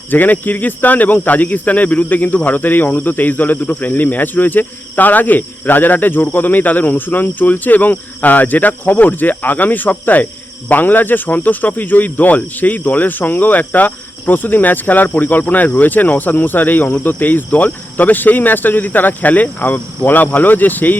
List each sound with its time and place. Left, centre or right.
0.1 s speech: left
15.8 s cricket: left